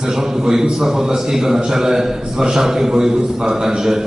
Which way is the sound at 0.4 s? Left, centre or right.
Centre.